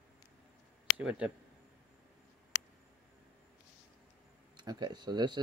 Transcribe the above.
See what the... Okay, so this